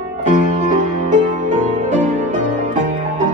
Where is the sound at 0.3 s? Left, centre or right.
Right.